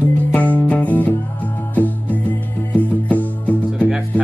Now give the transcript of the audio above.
So the next